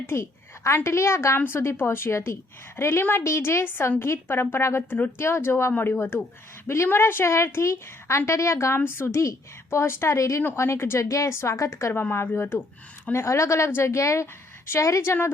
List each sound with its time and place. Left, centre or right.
0.0 s a woman's voice: left
3.0 s speech: left
3.2 s a woman's voice: left
10.2 s a woman's voice: left
10.5 s a woman's voice: left
13.1 s a woman's voice: left
15.0 s speech: left